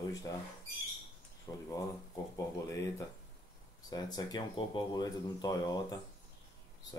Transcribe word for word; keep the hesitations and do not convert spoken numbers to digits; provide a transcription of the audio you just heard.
Hoje, tá? Show de bola. Corpo borboleta, certo? Isso aqui é um corpo borboleta de um Toyota, certo?